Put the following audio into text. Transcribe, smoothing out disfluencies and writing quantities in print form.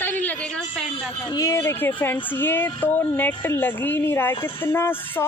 नहीं लगेगा पहन रखा है। ये देखिए फ्रेंड्स, ये तो नेट लग ही नहीं रहा है, कितना।